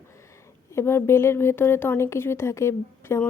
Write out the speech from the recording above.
এবার বেলের ভেতরে তো অনেক কিছুই থাকে, যেমন।